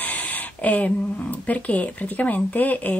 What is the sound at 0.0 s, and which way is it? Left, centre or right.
Speech, left.